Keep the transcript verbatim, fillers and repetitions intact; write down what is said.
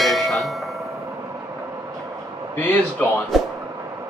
Based on.